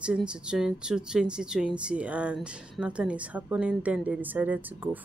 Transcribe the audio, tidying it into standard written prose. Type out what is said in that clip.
To 2020 and nothing is happening. Then they decided to go.